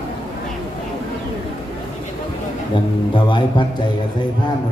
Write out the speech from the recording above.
ยังถวายปัจจัยกับใส่ผ้าน